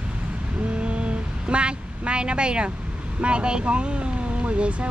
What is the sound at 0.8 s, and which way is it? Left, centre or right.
A woman's voice, right.